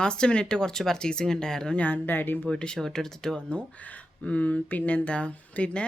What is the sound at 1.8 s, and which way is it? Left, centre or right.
Speech, left.